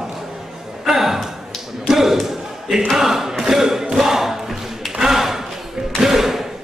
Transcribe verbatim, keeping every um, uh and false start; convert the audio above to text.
Un, deux, et un, deux, trois. Un, deux.